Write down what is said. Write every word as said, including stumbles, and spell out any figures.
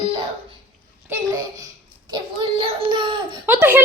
ते ते बोललं ना. हो तर.